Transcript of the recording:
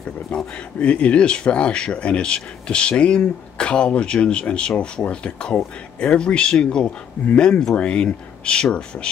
Of it now. It is fascia, and it's the same collagens and so forth that coat every single membrane surface.